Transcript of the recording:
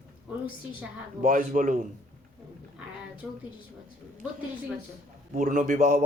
অনুশ্রী সাহা। বয়স বলুন। 34 বছর, 32 বছর। পূর্ণ বিবাহ।